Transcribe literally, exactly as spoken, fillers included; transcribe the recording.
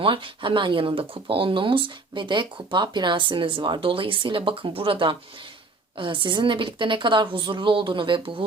Var. Hemen yanında kupa onlumuz ve de kupa prensimiz var. Dolayısıyla bakın burada sizinle birlikte ne kadar huzurlu olduğunu ve bu